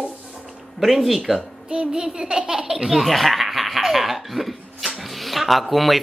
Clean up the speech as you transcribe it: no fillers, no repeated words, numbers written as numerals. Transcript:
Brânzică. Acum îi